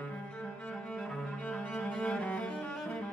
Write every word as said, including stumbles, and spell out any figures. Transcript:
(no speech)